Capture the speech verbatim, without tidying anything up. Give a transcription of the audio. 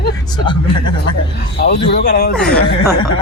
सांगू नका त्याला काही. अहो, व्हिडिओ करा.